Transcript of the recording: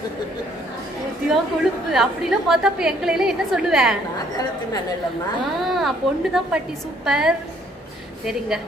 கொழுப்பு அப்படிலாம் பார்த்தா அப்ப எங்களையெல்லாம் என்ன சொல்லுவேன்? பொண்ணுதான் பாட்டி சூப்பர். சரிங்க.